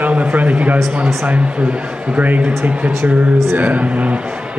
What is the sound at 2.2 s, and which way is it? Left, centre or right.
A man's voice, right.